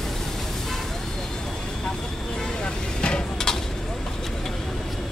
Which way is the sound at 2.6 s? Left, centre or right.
Left.